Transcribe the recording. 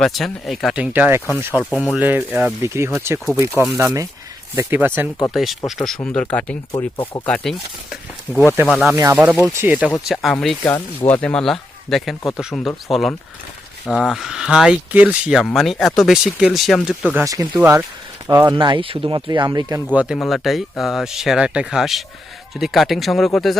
পাচ্ছেন এই কাটিংটা এখন স্বল্প মূল্যে বিক্রি হচ্ছে, খুবই কম দামে। দেখতে পাচ্ছেন কত স্পষ্ট সুন্দর কাটিং, পরিপক্ক কাটিং গুয়াতেমালা। আমি আবারও বলছি, এটা হচ্ছে আমেরিকান গুয়াতেমালা। দেখেন কত সুন্দর ফলন, হাই ক্যালসিয়াম, মানে এত বেশি ক্যালসিয়ামযুক্ত ঘাস কিন্তু আর নাই, শুধুমাত্র এই আমেরিকান গুয়াতেমালাটাই সেরা একটা ঘাস। যদি কাটিং সংগ্রহ করতে চান।